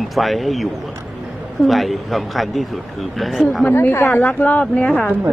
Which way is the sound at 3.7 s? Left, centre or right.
Left.